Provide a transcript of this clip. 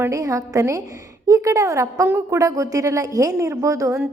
ಮಾಡಿ ಹಾಕ್ತಾನೆ. ಈ ಕಡೆ ಅವ್ರ ಅಪ್ಪಂಗೂ ಕೂಡ ಗೊತ್ತಿರಲ್ಲ ಏನಿರ್ಬೋದು ಅಂತ.